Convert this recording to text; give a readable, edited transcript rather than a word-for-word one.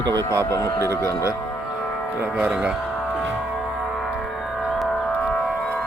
போய் பார்ப்போம் எப்படி இருக்குதுண்டு. பாருங்க.